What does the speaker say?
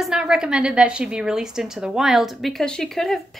It's not recommended that she be released into the wild because she could have